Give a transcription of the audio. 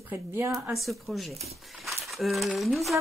Prête bien à ce projet. Nous